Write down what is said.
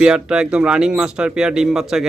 পেয়ারটা একদম running master pair, ডিম বাচ্চা।